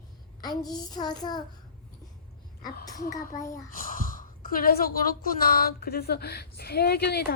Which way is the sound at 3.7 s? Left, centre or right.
Left.